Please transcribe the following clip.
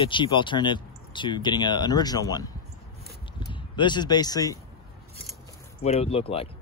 A cheap alternative to getting an original one. This is basically what it would look like.